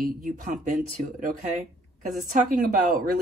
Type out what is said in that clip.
You pump into it, okay? Because it's talking about